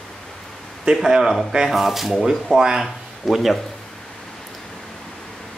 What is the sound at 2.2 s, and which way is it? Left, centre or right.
Speech, centre.